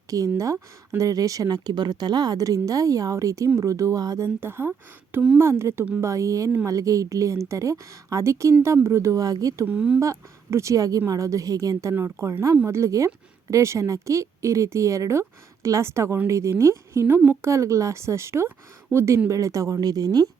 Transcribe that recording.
ಅಕ್ಕಿಯಿಂದ, ಅಂದರೆ ರೇಷನ್ ಅಕ್ಕಿ ಬರುತ್ತಲ್ಲ, ಅದರಿಂದ ಯಾವ ರೀತಿ ಮೃದುವಾದಂತಹ, ತುಂಬ ಅಂದರೆ ತುಂಬ ಏನು ಮಲ್ಲಿಗೆ ಇಡ್ಲಿ ಅಂತಾರೆ, ಅದಕ್ಕಿಂತ ಮೃದುವಾಗಿ ತುಂಬ ರುಚಿಯಾಗಿ ಮಾಡೋದು ಹೇಗೆ ಅಂತ ನೋಡ್ಕೊಳ್ಳೋಣ. ಮೊದಲಿಗೆ ರೇಷನ್ ಅಕ್ಕಿ ಈ ರೀತಿ 2 ಗ್ಲಾಸ್ ತಗೊಂಡಿದ್ದೀನಿ. ಇನ್ನು 3/4 ಗ್ಲಾಸಷ್ಟು ಉದ್ದಿನಬೇಳೆ ತಗೊಂಡಿದ್ದೀನಿ.